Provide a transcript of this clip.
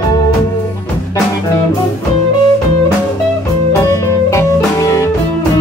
(no speech)